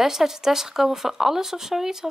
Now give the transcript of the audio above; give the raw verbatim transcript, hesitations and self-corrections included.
Best uit de test gekomen van alles of zoiets.